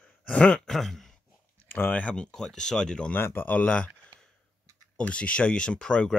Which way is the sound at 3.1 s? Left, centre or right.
Left.